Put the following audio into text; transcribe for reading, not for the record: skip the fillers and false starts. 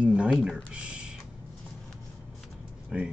Niners. There you